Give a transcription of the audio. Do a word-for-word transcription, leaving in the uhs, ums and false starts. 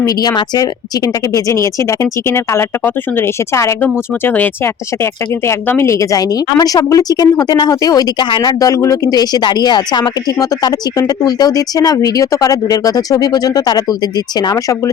Medium আছে চিকেনটাকে ভেজে নিয়েছি। দেখেন চিকেনের কালারটা কত সুন্দর এসেছে আর একদম মুচমুচে হয়েছে, একটার সাথে একটা কিন্তু একদমই লেগে যায়নি। আমার সবগুলো চিকেন হতে না হতে ওইদিকে হায়নার দলগুলো কিন্তু এসে দাঁড়িয়ে আছে। আমাকে ঠিক মতো তারা চিকেনটা তুলতেও দিচ্ছে না, ভিডিও তো করা দূরের কথা, ছবি পর্যন্ত তারা তুলতে দিচ্ছে না। আমার সবগুলো।